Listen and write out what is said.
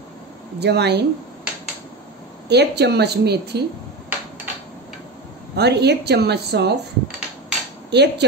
जवाइन, 1 चम्मच मेथी और 1 चम्मच सौंफ, 1।